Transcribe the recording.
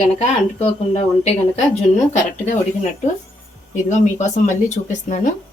కనుక అంటుకోకుండా ఉంటే కనుక జున్ను కరెక్ట్గా ఉడికినట్టు. ఇదిగో మీకోసం మళ్ళీ చూపిస్తున్నాను.